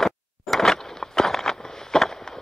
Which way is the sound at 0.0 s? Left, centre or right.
Centre.